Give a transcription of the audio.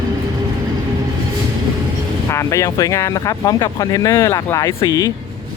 ผ่านไปอย่างสวยงามนะครับ พร้อมกับคอนเทนเนอร์หลากหลายสี